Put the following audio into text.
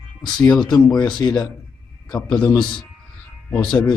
Isı yalıtım boyasıyla kapladığımız OSB.